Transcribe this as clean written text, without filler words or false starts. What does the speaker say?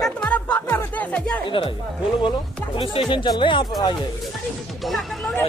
तुम्हारा बाप का देश है ये। इधर आइए, बोलो बोलो, पुलिस स्टेशन चल रहे हैं आप, आइए। क्या कर लोगे?